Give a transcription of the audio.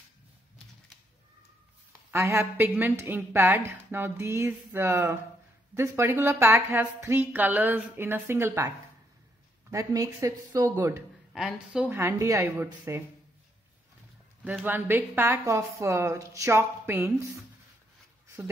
I have pigment ink pad. Now these this particular pack has 3 colors in a single pack. That makes it so good and so handy, I would say. There's one big pack of chalk paints. So